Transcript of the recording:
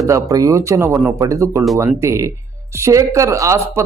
ಪ್ರಯೋಜನವನ್ನು ಪಡೆದುಕೊಳ್ಳುವಂತೆ ಶೇಖರ್ ಆಸ್ಪತ್ರೆ.